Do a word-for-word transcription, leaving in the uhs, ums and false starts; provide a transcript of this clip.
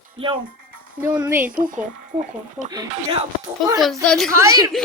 Leon. Leon değil, Poco. Poco, Poco. Ya Poco zaten. Hayır.